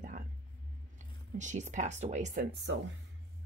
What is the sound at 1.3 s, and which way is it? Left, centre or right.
Speech, right.